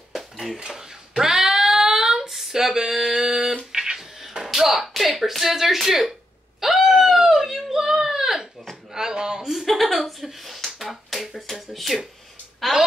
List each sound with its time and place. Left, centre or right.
0.6 s a sound: right
3.0 s music: centre
3.7 s a sound: centre
5.4 s speech: centre
6.6 s wail: centre
7.7 s a sound: centre
9.7 s a woman's voice: centre
10.8 s finger snapping: centre
11.7 s a woman's voice: centre